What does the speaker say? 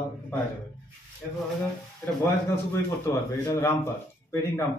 পাওয়া যাবে। এরপর হলো এটা বয়েজ গার্লস উপরেই পড়তে পারবে। এটা romper, padding romper.